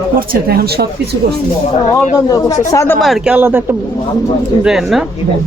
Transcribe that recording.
করছে তো এখন সবকিছু করছে। অর্গানজা করছে। সাদা আর কি আলাদা একটা ব্র্যান্ড না?